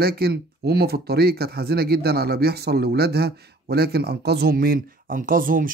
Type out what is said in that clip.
ولكن وهم في الطريق كانت حزينة جدا على بيحصل لولادها، ولكن أنقذهم مين؟ أنقذهم.